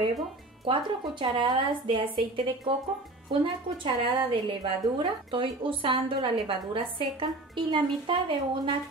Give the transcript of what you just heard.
Huevo, 4 cucharadas de aceite de coco, una cucharada de levadura, estoy usando la levadura seca, y la mitad de una